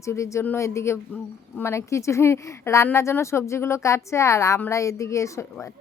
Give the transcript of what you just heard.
খিচুড়ির জন্য এদিকে মানে খিচুড়ি রান্নার জন্য সবজিগুলো কাটছে, আর আমরা এদিকে।